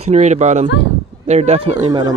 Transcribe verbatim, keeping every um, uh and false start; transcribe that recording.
Can read about them. They're definitely met them.